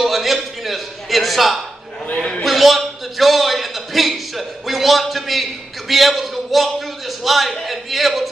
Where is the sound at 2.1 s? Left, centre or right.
Centre.